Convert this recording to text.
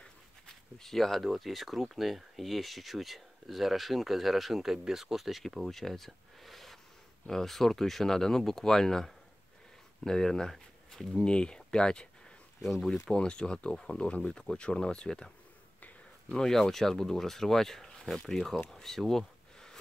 То есть ягоды вот есть крупные, есть чуть-чуть с горошинкой без косточки получается. Сорту еще надо, ну, буквально, наверное, дней 5, и он будет полностью готов. Он должен быть такой черного цвета. Ну, я вот сейчас буду уже срывать. Я приехал в село.